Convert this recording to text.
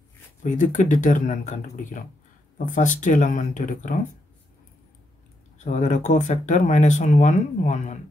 இப்போ இதுக்கு டிட்டர்மினன்ட் கண்டுபிடிக்கிறோம். இப்போ ஃபஸ்ட் எலமெண்ட் எடுக்கிறோம். ஸோ அதோட cofactor -1 1 1 1.